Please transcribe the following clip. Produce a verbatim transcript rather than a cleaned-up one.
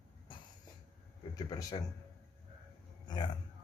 fifty percent. Yan.